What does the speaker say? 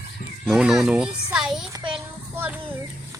หนูหนูหนู นิสัยเป็นคน